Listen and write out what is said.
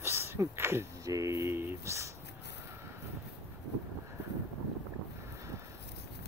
Graves.